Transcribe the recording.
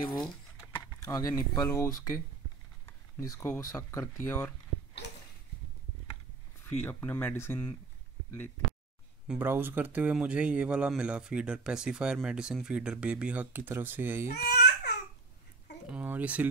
वो आगे निप्पल हो उसके, जिसको वो सक करती है और अपना मेडिसिन लेती है। ब्राउज़ करते हुए मुझे ये वाला मिला feeder, pacifier medicine feeder, baby hug की तरफ से है ये। और ये।